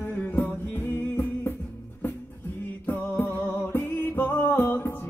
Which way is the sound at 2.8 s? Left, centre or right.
Left.